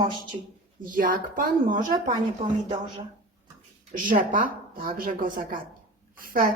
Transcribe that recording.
Jak pan może, panie pomidorze? Rzepa także go zagadnia. Fe.